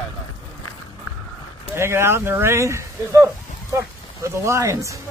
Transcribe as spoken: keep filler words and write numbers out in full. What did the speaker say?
Hanging out in the rain for the lions.